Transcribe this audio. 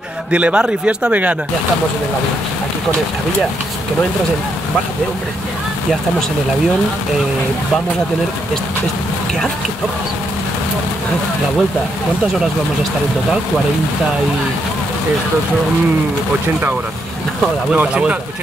Dile Barry, fiesta vegana. Ya estamos en el avión, aquí con el Cabilla, que no entras en... Bájate, hombre. Ya estamos en el avión, vamos a tener... ¿Qué haces? ¿Qué tocas? La vuelta. ¿Cuántas horas vamos a estar en total? 40 y... Estos son 80 horas. No, la vuelta, la vuelta.